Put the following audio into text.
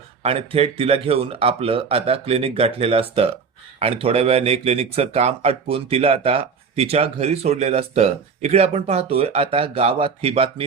आणि थेट तिला घेऊन आपलं आता क्लिनिक गाठलेलं असतं आणि थोड्या वेळाने क्लिनिकचं काम आटपून तिला आता तिच्या घरी सोडलेलं असतं. इकडे आपण पाहतोय आता गावात ही बातमी.